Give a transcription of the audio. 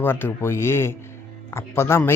வியாபாரத்துக்கு போய் அப்போ தான்.